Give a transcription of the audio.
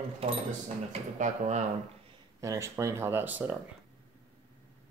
Unplug this and flip it back around and explain how that's set up.